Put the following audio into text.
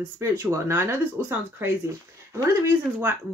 The spiritual world. Now, I know this all sounds crazy. And one of the reasons why